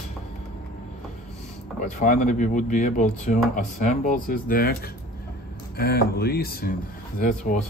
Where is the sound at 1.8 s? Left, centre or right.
Left.